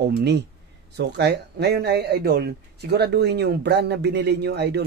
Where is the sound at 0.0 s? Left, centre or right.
Right.